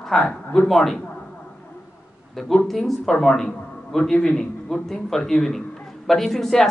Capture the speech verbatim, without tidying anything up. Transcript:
Hi, good morning. The good things for morning, good evening, good thing for evening. But if you say.